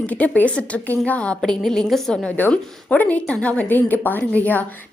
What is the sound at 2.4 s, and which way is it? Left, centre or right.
A woman's voice, left.